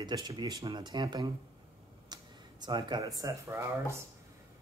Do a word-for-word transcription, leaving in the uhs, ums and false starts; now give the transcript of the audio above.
Distribution and the tamping. So I've got it set for hours.